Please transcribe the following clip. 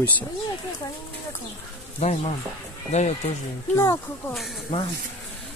Нет, нет, они не это. Дай, мам. Дай я тоже. Ну, какого? Мам.